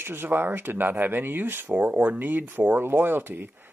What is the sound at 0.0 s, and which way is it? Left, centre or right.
Speech, right.